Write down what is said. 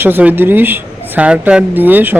134 charter দিয়ে।